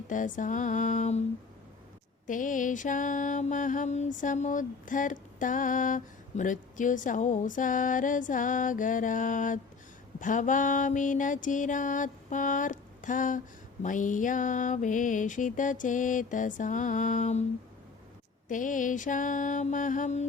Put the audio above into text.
चेतसाम्। तेषामहं समुद्धर्ता मृत्युसंसारसागरात्। भवामि न चिरात् पार्थ मय्यावेशितचेतसाम्। तेषामहं।